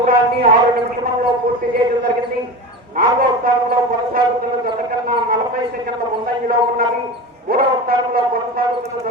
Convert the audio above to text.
దూరాన్ని 6 నిమిషముల్లో పూర్తి చేయడం జరిగింది. నాలుగవ స్థానంలో కొనసాగుతున్న జత కన్నా 40 సెకండ్ల ముందంజలో ఉన్నవి. మూడవ స్థానంలో కొనసాగుతున్న.